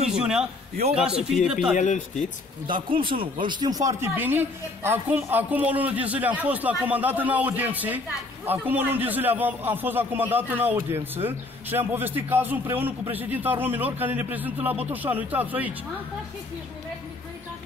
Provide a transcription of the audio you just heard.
Viziunea ca să fie dreptate. Pe el îl știți? Dar cum să nu? Îl știm foarte bine. Acum o lună de zile am fost la comandat în audiență. Acum o lună de zile am fost la comandat în audiență și am povestit cazul împreună cu președinta romilor care ne reprezintă la Botoșani. Uitați-o aici.